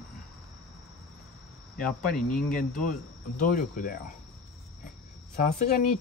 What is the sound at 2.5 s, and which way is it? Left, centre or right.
Speech, left.